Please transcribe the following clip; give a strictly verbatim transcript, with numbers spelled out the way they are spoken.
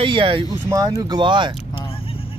ही है, उस्मान गवाह है। हाँ।